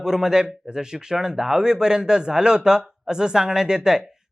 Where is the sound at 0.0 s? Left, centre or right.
Centre.